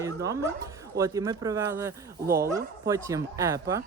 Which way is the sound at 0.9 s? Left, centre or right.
Centre.